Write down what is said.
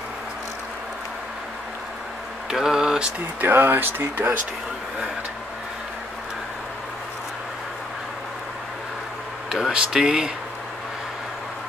Dusty, dusty, dusty. Look at that. Dusty.